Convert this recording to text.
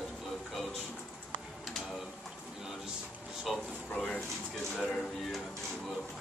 To play with Coach. Just hope that the program keeps getting better every year, and I think it will.